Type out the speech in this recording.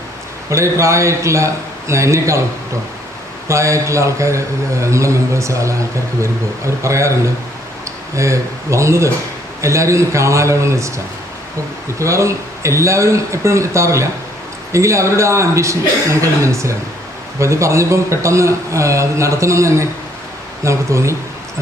വളരെ പ്രായമായിട്ടുള്ള, എന്നെക്കാളും കേട്ടോ പ്രായമായിട്ടുള്ള ആൾക്കാർ, നമ്മളെ മെമ്പേഴ്സ് അല്ല ആൾക്കാർക്ക് വരുമ്പോൾ അവർ പറയാറുണ്ട്, വന്നത് എല്ലാവരും ഒന്ന് കാണാലോ എന്ന് വെച്ചിട്ടാണ്. അപ്പോൾ മിക്കവാറും എല്ലാവരും എപ്പോഴും എത്താറില്ല, എങ്കിലും അവരുടെ ആ ആംബിഷൻ നമുക്കത് മനസ്സിലാവും. അപ്പോൾ ഇത് പറഞ്ഞപ്പം പെട്ടെന്ന് അത് നടത്തണം എന്ന് തന്നെ നമുക്ക് തോന്നി.